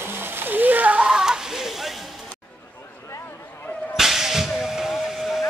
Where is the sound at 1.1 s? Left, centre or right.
Centre.